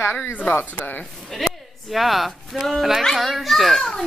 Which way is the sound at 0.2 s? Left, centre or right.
Left.